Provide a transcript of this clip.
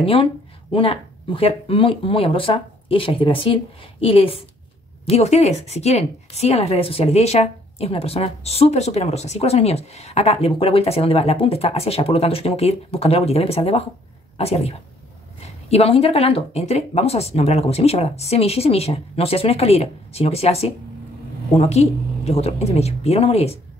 Una mujer muy, muy amorosa. Ella es de Brasil. Y les digo a ustedes, si quieren, sigan las redes sociales de ella. Es una persona súper, súper amorosa. Sí, corazones míos. Acá le busco la vuelta hacia donde va. La punta está hacia allá. Por lo tanto, yo tengo que ir buscando la vueltita. Voy a empezar de abajo hacia arriba. Y vamos intercalando entre, vamos a nombrarla como semilla, ¿verdad? Semilla y semilla. No se hace una escalera, sino que se hace uno aquí y los otros entre medio. ¿Vieron, amores?